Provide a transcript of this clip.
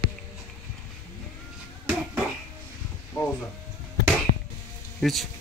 Пауза. Үч.